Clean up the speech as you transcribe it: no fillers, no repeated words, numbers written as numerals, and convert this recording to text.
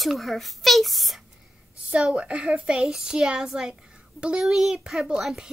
To her face. So her face, she has like bluey, purple, and pink.